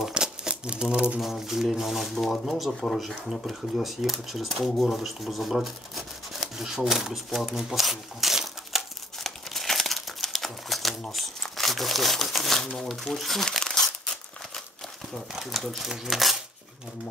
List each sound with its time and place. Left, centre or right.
0.1 s a sound: centre
1.2 s speech: centre
2.1 s speech: centre
7.2 s crumpling: centre
11.1 s speech: centre
13.5 s crumpling: centre
15.1 s speech: centre